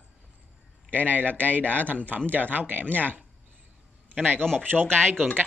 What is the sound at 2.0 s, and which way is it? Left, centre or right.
Speech, right.